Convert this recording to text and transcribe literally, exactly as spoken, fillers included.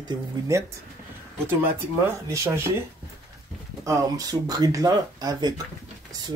Te ouvri net, otomatikman li chanje um, sou grid lan avèk sou.